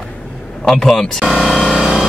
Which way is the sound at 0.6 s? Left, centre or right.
Centre.